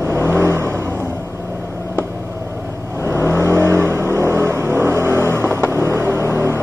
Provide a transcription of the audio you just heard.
(no speech)